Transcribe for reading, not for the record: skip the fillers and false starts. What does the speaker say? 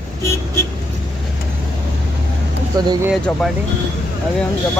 तो देखिए ये चौपाटी, अभी हम चौपाटी।